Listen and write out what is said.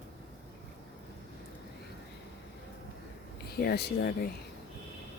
ही अशी जागा आहे.